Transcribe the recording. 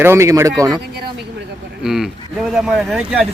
ஜெரோமிக்கு எடுக்கணும். ஜெரோமிக்கு எடுக்க போறேன். விதவிதமான நினைக்க.